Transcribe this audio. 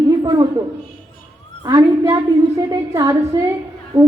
पण होतो आणि त्या 300 ते 400.